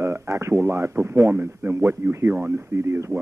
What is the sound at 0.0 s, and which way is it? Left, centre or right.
A man's voice, right.